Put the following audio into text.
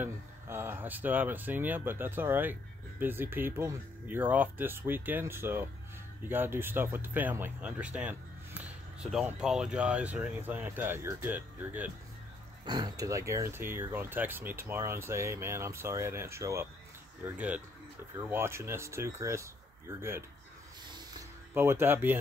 And I still haven't seen you, but that's all right. Busy people. You're off this weekend, so you got to do stuff with the family. Understand? So don't apologize or anything like that. You're good. You're good. Because I guarantee you're going to text me tomorrow and say, hey, man, I'm sorry I didn't show up. You're good. If you're watching this too, Chris, you're good. But with that being